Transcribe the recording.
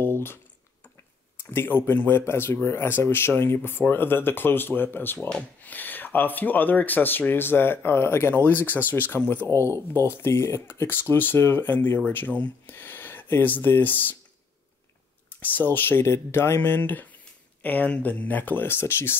The open whip, as I was showing you before, the closed whip as well. A few other accessories that, again, all these accessories come with both the exclusive and the original, is this cel-shaded diamond and the necklace that she's